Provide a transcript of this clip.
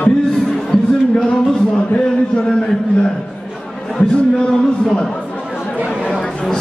Bizim yaramız var değerli Colemêrgliler. Bizim yaramız var.